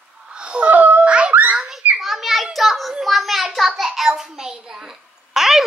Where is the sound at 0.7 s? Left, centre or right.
Right.